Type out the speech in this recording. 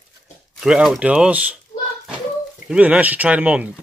Great outdoors. They're really nice. Just try them on.